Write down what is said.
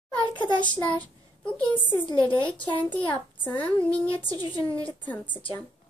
Arkadaşlar, bugün sizlere kendi yaptığım minyatür ürünleri tanıtacağım.